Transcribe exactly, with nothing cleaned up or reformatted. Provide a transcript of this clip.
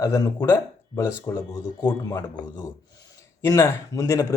ಅದನ್ನು ಕೂಡ ಬಳಸ್ಕೊಳ್ಳಬಹುದು, ಕೋಟ್ ಮಾಡಬಹುದು. ಇನ್ನು ಮುಂದಿನ.